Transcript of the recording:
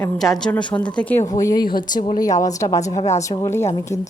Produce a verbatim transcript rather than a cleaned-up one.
যার জন্য সন্ধ্যে থেকে হই হই হচ্ছে বলেই আওয়াজটা বাজেভাবে আসবে বলেই আমি কিন্তু।